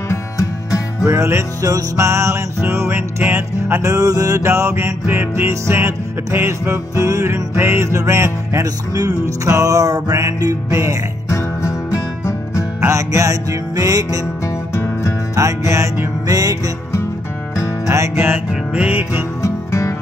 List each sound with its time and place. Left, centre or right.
0.1 s music: left
1.0 s music: right
3.9 s music: right
5.0 s music: right
8.6 s music: right
11.2 s music: left
12.8 s music: right
14.4 s music: left
15.3 s music: right
16.3 s music: right
17.8 s music: right
18.5 s music: centre
19.4 s music: left